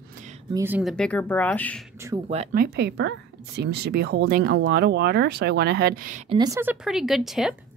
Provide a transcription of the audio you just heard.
I'm using the bigger brush to wet my paper. It seems to be holding a lot of water, so I went ahead, and this has a pretty good tip.